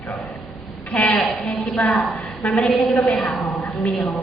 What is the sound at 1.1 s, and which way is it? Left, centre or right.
Speech, centre.